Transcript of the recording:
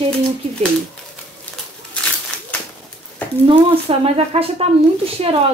Cheirinho que veio. Nossa, mas a caixa tá muito cheirosa.